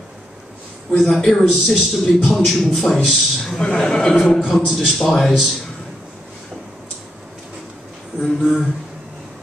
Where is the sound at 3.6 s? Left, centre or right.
Centre.